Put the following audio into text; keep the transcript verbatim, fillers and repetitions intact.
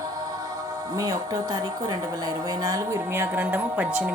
మే ఒకటో తారీఖు రెండు వేల ఇరవై నాలుగు. ఇర్మియా గ్రంథము పద్దెనిమిది.